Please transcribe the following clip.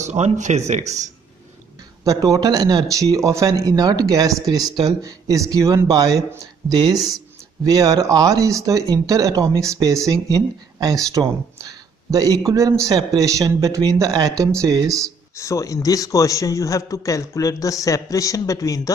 On physics. The total energy of an inert gas crystal is given by this, where R is the interatomic spacing in angstrom. The equilibrium separation between the atoms is. So in this question you have to calculate the separation between the